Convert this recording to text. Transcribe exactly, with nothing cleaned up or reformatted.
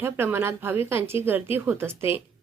प्रमाणात भाविकांची गर्दी होत असते.